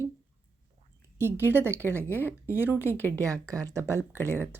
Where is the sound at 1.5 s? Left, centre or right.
Right.